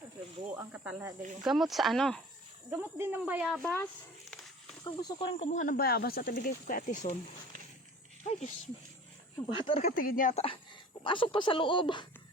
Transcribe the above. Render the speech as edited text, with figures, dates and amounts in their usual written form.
Buang katalaga yung Gamot sa ano? Gamot din ng bayabas. Baka gusto ko rin kumuha ng bayabas at ibigay ko kay Atison. Ay, Diyos mo. Yung bata nakatingin yata. Pumasok pa sa loob.